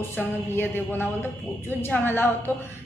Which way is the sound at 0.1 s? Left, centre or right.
Left.